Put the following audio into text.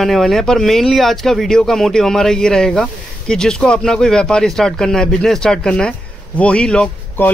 आने वाले हैं। पर मेनली आज का वीडियो का मोटिव हमारा ये रहेगा कि जिसको अपना कोई व्यापार स्टार्ट करना है, बिजनेस स्टार्ट करना है, वो ही लोग कॉल।